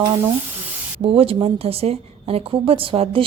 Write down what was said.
ખાવાનું બહુ જ મન થશે અને ખૂબ જ સ્વાદિષ્ટ.